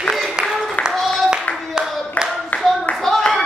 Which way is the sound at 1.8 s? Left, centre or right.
Centre.